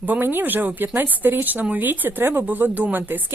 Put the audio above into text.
Бо мені вже у 15-річному віці треба було думати, з